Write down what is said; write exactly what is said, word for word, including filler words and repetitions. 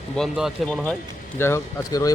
বন্ধ আছে মনে হয়। যাই হোক, আজকে রবিবার।